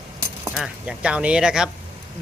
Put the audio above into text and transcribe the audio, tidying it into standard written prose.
อ่ะอย่างเจ้านี้นะครับ